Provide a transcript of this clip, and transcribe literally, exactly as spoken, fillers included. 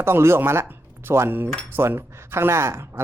ต้องรื้อออกมาละส่วนส่วนข้างหน้า